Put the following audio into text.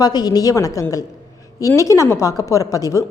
இனிய வணக்கங்கள். இன்றைக்கி நம்ம பார்க்க போகிற பதிவு.